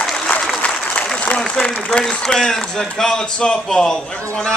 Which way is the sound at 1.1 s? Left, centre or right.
Left.